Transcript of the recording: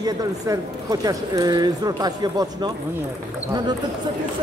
Jeden serw chociaż z rotacją boczną? No nie. No to co ty?